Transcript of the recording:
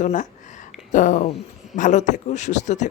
না। তো ভালো থেকো, সুস্থ থেকো।